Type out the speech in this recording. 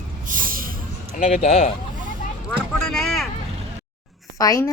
ಅಣ್ಣಾಗೈತಾ? Final.